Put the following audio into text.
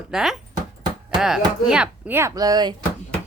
นะ เออ เงียบเงียบเลย